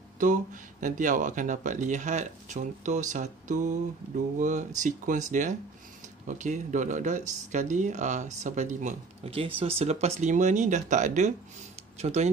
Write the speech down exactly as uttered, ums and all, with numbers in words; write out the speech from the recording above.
Contoh, nanti awak akan dapat lihat contoh satu, dua, sequence dia. Okey, dot dot dot sekali uh, sampai lima. Okey, so selepas lima ni dah tak ada. Contohnya.